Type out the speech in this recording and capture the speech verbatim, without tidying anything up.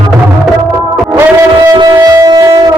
(no speech)